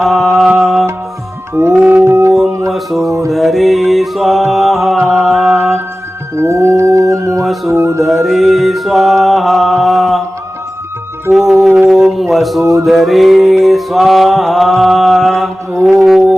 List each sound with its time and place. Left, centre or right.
0.0 s music: centre
1.8 s mantra: centre
2.0 s howl: right
2.6 s mantra: centre
3.1 s music: right
3.3 s music: centre
6.4 s music: right
7.3 s music: centre
7.7 s music: right
8.0 s mantra: centre
11.3 s music: centre
11.9 s a sound: centre
12.8 s music: centre